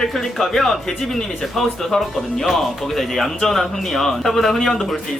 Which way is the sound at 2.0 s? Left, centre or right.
Centre.